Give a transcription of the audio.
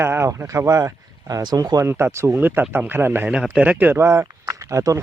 เอานะครับว่าสมควรตัดสูงหรือตัดต่ำขนาดไหนนะครับ แต่ถ้าเกิดว่าต้น